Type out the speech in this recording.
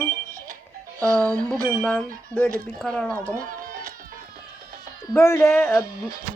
Bugün ben böyle bir karar aldım. Böyle.